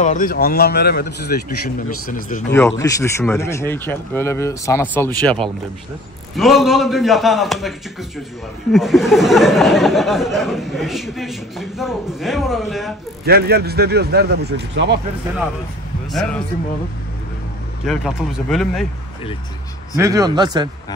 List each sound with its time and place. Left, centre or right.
0.0 s speech: left
2.5 s speech: centre
8.7 s speech: centre
13.2 s speech: right
16.1 s speech: centre
17.8 s speech: centre
20.0 s a man's voice: centre